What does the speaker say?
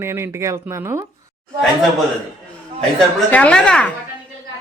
నేను ఇంటికి వెళ్తున్నాను. టైం సరిపోదు, అది టైం సరిపోలేదు. వెళ్ళలేదా?